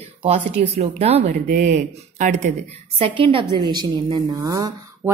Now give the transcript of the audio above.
Positive slope தான் வருது. அடுத்தது செகண்ட் அப்சர்வேஷன் என்னன்னா,